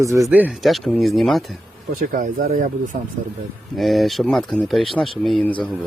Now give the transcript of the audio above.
Звезди, тяжко мені знімати. Почекай, зараз я буду сам все робити. Щоб матка не перейшла, щоб ми її не загубили.